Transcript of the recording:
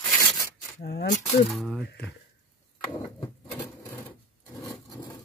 Pronto. Pronto.